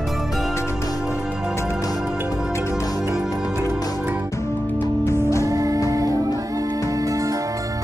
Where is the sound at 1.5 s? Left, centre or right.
Left.